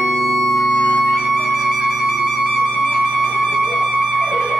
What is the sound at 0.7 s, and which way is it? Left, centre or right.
Music, left.